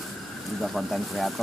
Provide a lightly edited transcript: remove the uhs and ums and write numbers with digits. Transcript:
juga konten kreator.